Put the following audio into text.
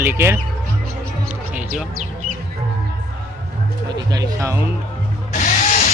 মালিকের এই যে অধিকারী সাউন্ড।